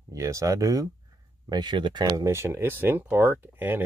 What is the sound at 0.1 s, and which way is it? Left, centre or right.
Speech, centre.